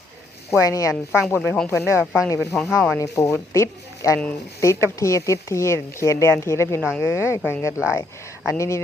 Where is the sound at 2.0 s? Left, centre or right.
Centre.